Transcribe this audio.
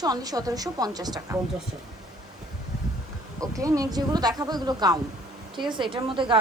Only 1750 টাকা। 50 টাকা। ওকে, next যেগুলো দেখাবো এগুলো গাউন, ঠিক আছে? এটার মধ্যে।